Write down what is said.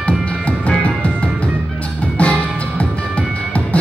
(no speech)